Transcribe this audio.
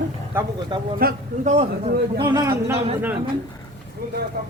তাবু কই, তাবু।